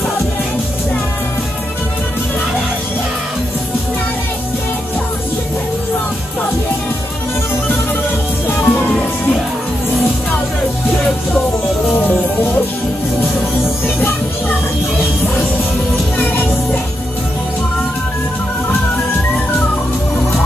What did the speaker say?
Powietrze! Nareszcie! Nareszcie coś wypełniło powietrze! Nareszcie coś! Wypełniło powietrze! Nareszcie!